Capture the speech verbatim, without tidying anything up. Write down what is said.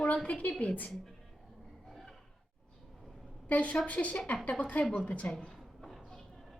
কোরআন থেকেই পেয়েছি। তাই সবশেষে একটা কথাই বলতে চাই।